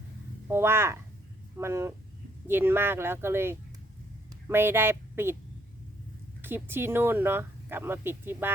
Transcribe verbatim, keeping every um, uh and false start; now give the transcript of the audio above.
เพราะว่า มัน เย็นมากแล้วก็เลย ไม่ได้ปิด คลิปที่นู่นเนาะกลับมาปิดที่บ้าน